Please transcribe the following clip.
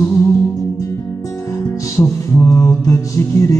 Só falta te querer.